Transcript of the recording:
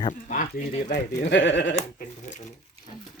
ครับ มาดีดีได้ดี มันเป็นเถอะตรงนี้